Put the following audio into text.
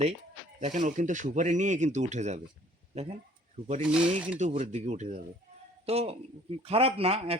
দেখেন ও কিন্তু সুপারি নিয়ে কিন্তু উঠে যাবে। দেখেন সুপারি নিয়েই কিন্তু উপরের দিকে উঠে যাবে। তো খারাপ না।